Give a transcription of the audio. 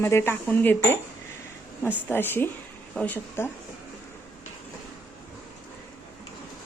मध्ये टाकून घेते मस्त अशी, पाहू शकता.